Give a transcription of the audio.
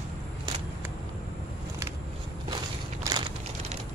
(no speech)